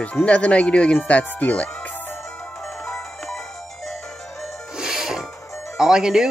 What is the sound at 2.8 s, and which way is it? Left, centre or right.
Music, centre.